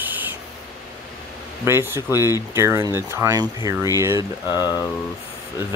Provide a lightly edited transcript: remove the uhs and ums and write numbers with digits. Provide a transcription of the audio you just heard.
Basically, during the time period of